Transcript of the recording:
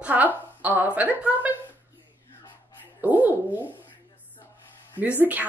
Pop off. Are they popping? Ooh. Musicality.